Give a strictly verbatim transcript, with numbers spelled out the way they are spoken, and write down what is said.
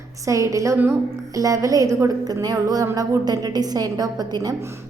സൈഡിലൊന്ന് level ചെയ്ത് കൊടുക്കുന്നേ ഉള്ളൂ, നമ്മുടെ വുഡിന്റെ ഡിസൈനിന്റെ ഒപ്പത്തിന്.